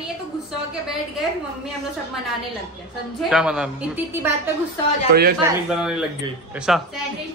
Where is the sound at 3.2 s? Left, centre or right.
Centre.